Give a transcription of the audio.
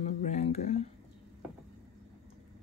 Moringa.